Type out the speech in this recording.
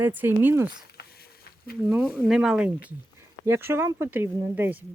Цей мінус, ну, не маленький. Якщо вам потрібно десь.